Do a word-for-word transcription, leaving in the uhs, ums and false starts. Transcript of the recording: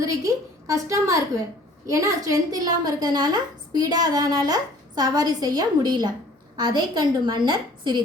குதிரைக்கு கஷ்டமாக இருக்கு. ஏன்னா ஸ்ட்ரென்த் இல்லாமல் இருக்கிறதுனால ஸ்பீடாக அதனால் சவாரி செய்ய முடியல. அதை கண்டு மன்னர் சிரி.